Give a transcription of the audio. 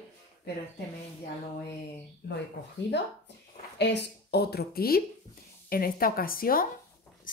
Pero este mes ya lo he cogido. Es otro kit. En esta ocasión.